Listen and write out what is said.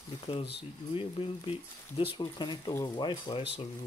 Because we will be, this will connect over Wi-Fi, so we